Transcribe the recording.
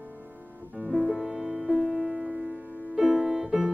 (no speech)